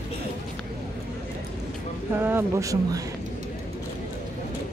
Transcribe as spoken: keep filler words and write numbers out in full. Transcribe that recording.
А, боже мой.